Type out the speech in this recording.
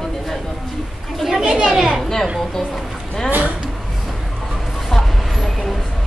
けてない、どっち？かけてる。ね、強盗さんですね。さあ、開けました。